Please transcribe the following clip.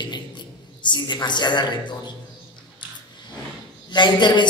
Sin demasiada retórica. La intervención.